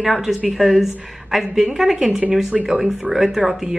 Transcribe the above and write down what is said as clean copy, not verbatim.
Out just because I've been kind of continuously going through it throughout the year.